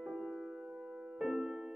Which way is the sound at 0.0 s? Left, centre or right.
Centre.